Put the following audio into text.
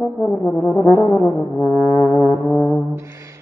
(no speech)